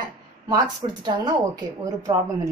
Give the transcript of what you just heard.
Marks கொடுத்துட்டாங்கன்னா okay, ஒரு problem இல்லை.